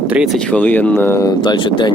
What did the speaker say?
30 хвилин, далі день.